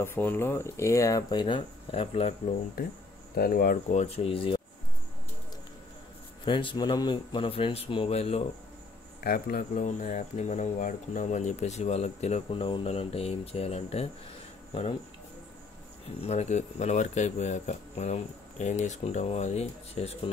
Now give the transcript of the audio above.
ఫోన్లో ఏ యాప్ అయినా యాప్ లాక్లో ఉంటే దాన్ని వాడుకోవచ్చు ఈజీగా. ఫ్రెండ్స్, మనం మన ఫ్రెండ్స్ మొబైల్లో యాప్ లాక్లో ఉన్న యాప్ని మనం వాడుకున్నామని చెప్పేసి వాళ్ళకి తెలియకుండా ఉండాలంటే ఏం చేయాలంటే, మనం మనకి మన వర్క్ అయిపోయాక మనం ఏం చేసుకుంటామో అది చేసుకున్నాం.